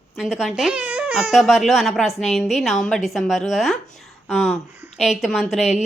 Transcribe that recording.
ఎందుకంటే అక్టోబర్లో అన్నప్రాసన అయింది, నవంబర్ డిసెంబర్ కదా, 8th మంత్లో వెళ్ళి.